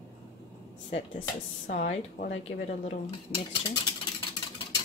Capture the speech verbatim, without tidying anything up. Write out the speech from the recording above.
Set this aside while I give it a little mixture.